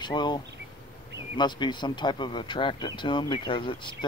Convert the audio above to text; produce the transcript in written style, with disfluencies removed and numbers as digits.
Soil. It must be some type of attractant to them because it